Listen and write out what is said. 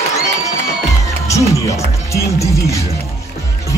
Junior Team Division.